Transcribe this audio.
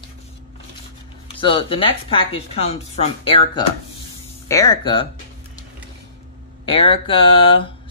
So the next package comes from Erica. Erica.